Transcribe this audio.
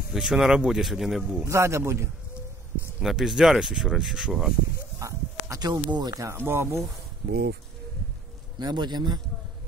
Ти що на роботі сьогодні не був? Завтра буде. Напіздяриш вчора чи що, гад? А чого був це? Був? Був. На роботі нема?